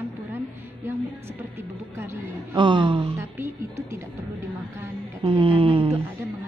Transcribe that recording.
Campuran yang seperti bubuk kari. Oh. Nah, tapi itu tidak perlu dimakan katanya, karena itu ada.